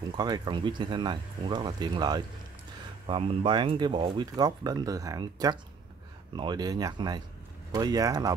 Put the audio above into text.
Cũng có cái cần vít như thế này cũng rất là tiện lợi. Và mình bán cái bộ vít gốc đến từ hãng Chắc nội địa Nhật này với giá là.